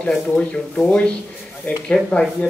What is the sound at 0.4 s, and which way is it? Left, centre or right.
Speech, centre.